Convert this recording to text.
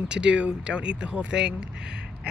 To do. Don't eat the whole thing.